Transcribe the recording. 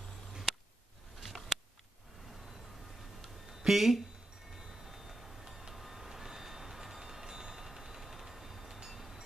P.